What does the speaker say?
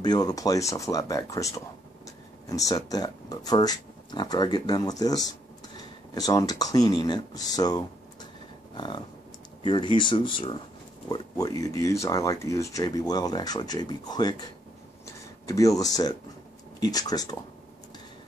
Be able to place a flatback crystal and set that. But first, after I get done with this, it's on to cleaning it. So your adhesives, or what you'd use, I like to use JB Weld, actually JB Quick, to be able to set each crystal.